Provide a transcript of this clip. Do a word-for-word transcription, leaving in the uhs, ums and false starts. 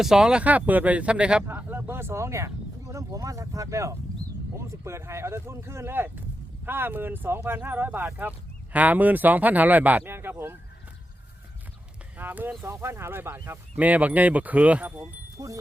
สองราคาเปิดไปทำไดครับ แล้วเบอร์สองเนี่ยอยู่น้ำผมมาสักพักแล้ว ผมสิเปิดให้เอาแต่ทุนขึ้นเลยห้าหมื่นสองพันห้าร้อยบาทครับ ห้าหมื่นสองพันห้าร้อยบาท แม่นครับผมห้าหมื่นสองพันห้าร้อยบาทครับ แม่บักใหญ่บักเขือ ครับผมคุณ